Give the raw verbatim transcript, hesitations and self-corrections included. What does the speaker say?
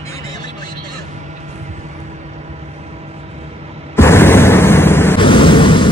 (no speech)